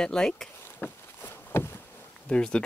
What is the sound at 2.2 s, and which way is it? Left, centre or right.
Speech, centre.